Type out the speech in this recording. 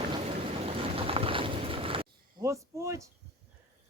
Господь.